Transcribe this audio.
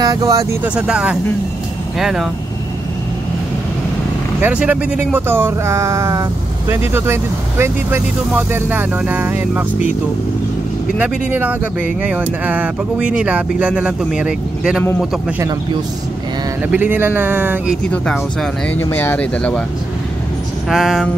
Ginagawa dito sa daan. Ayan o. Meron silang biniling motor, 2022 model na, no, na NMAX V2. Nabili nila kagabi. Ngayon, pag uwi nila, bigla na lang tumirik. Then namumutok na siya ng fuse. Ayan, nabili nila ng 82,000. Ayun yung may-ari, dalawa. Ang